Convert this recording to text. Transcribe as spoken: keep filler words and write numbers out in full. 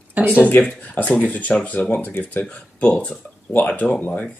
I still And it does- give I still give to charities I want to give to, but what I don't like